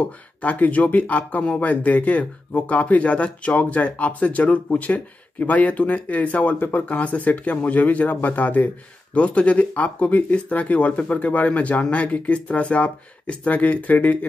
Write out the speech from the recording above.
ताकि जो भी आपका मोबाइल देखे वो काफ़ी ज़्यादा चौंक जाए, आपसे ज़रूर पूछे कि भाई ये तूने ऐसा वॉलपेपर कहाँ से सेट किया, मुझे भी ज़रा बता दे। दोस्तों यदि आपको भी इस तरह की वॉलपेपर के बारे में जानना है कि किस तरह से आप इस तरह की 3D